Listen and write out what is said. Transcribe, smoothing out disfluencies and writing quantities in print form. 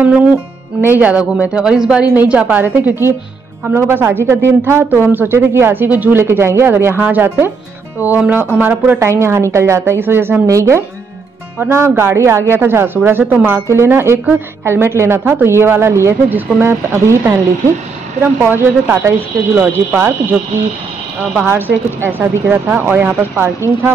हम लोग नहीं ज़्यादा घूमे थे और इस बार ही नहीं जा पा रहे थे क्योंकि हम लोगों के पास आज ही का दिन था, तो हम सोचे थे कि आज ही को जू लेके जाएंगे। अगर यहाँ जाते तो हम लोग हमारा पूरा टाइम यहाँ निकल जाता है, इस वजह से हम नहीं गए। और ना गाड़ी आ गया था झारसुगुड़ा से, तो माँ के लिए ना एक हेलमेट लेना था, तो ये वाला लिए थे जिसको मैं अभी ही पहन ली थी। फिर हम पहुँच गए थे टाटा steel zoology park, जो कि बाहर से कुछ ऐसा दिख रहा था और यहाँ पर पार्किंग था।